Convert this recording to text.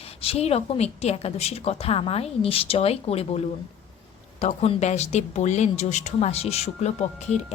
সেই রকম একটি একাদশীর কথা আমায় নিশ্চয় করে বলুন। তখন ব্যাসদেব বললেন, জ্যৈষ্ঠ মাসের শুক্লপক্ষের